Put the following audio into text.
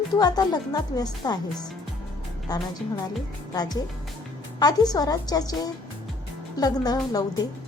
तू आता लग्नात व्यस्त आहेस. तानाजी म्हणाले, राजे, आधी स्वराज्याचे लग्न लावू दे.